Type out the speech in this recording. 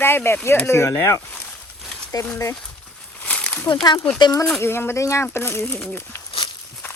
ได้แบบเยอะเลย เสือแล้ว เต็มเลย พูนทางพูนเต็มมันน้องอิ๋วยังไม่ได้ย่างเป็นน้องอิ๋วเห็นอยู่